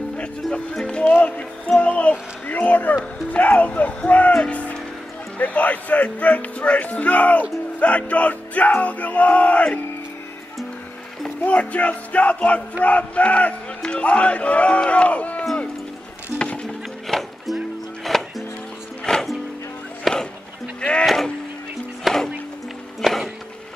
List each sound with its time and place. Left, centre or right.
0.7 s speech: centre
1.0 s speech: left
1.8 s a sound: left
3.2 s music: left
5.4 s speech: left
11.4 s speech: left
16.6 s music: centre
19.1 s music: centre
20.1 s music: centre
21.0 s a sound: centre
22.0 s music: centre